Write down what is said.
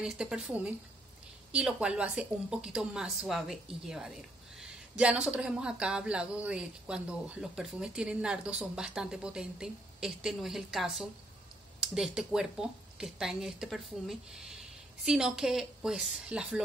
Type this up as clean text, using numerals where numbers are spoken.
Este perfume, y lo cual lo hace un poquito más suave y llevadero. Ya nosotros hemos acá hablado de cuando los perfumes tienen nardo son bastante potentes. Este no es el caso de este cuerpo que está en este perfume, sino que pues la flor.